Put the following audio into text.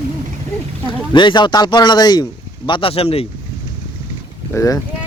এই সব তাল পরে না, তাই বাতাস এমনি। এই যে।